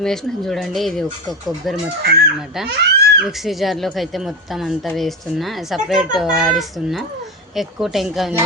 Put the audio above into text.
వేసిన చూడండి, ఇది ఒక్క కొబ్బరి మొత్తం అనమాట. మిక్సీ జార్లోకి అయితే మొత్తం అంతా వేస్తున్నా, సపరేట్ ఆడిస్తున్నా. ఎక్కువ టెంకాయ ఉంది.